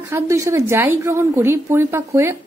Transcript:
খাদ্য হিসেবে যাই গ্রহণ করি পরিপাক হয়ে